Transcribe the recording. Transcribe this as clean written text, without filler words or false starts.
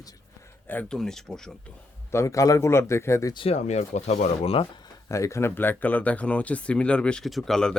একদম নিচ পর্যন্ত। তো আমি কালারগুলো আর দেখিয়ে দিচ্ছি, আমি আর কথা বাড়াবো না। হ্যাঁ, এখানে ব্ল্যাক কালার দেখানো হচ্ছে, সিমিলার বেশ কিছু কালার।